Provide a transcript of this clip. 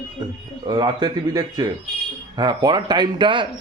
রাতে টিভি দেখছে। হ্যাঁ, পড়ার টাইমটা।